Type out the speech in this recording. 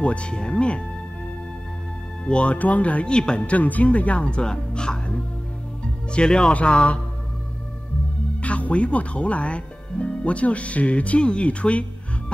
我前面。我装着一本正经的样子喊：“谢廖沙。”他回过头来，我就使劲一吹。